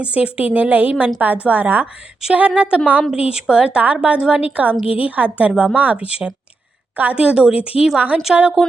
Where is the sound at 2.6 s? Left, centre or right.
Right.